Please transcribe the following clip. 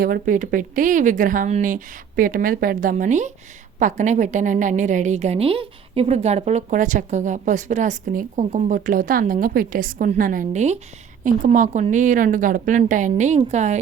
దేవుడి పీట పెట్టి విగ్రహాన్ని పీట మీద పెడదామని పక్కనే పెట్టానండి అన్నీ రెడీగాని. ఇప్పుడు గడపలకు కూడా చక్కగా పసుపు రాసుకుని కుంకుమ బొట్లు అయితే అందంగా పెట్టేసుకుంటున్నానండి. ఇంకా మాకుండి 2 గడపలు ఉంటాయండి. ఇంకా.